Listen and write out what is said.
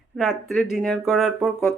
রাত্রে ডিনার করার পর কত।